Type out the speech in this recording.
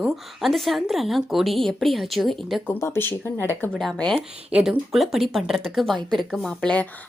அந்த சந்திரெல்லாம் கூடி எப்படியாச்சும் இந்த கும்பாபிஷேகம் நடக்க விடாம எதுவும் குழப்படி பண்றதுக்கு வாய்ப்பு இருக்கு மாப்பிள்ள.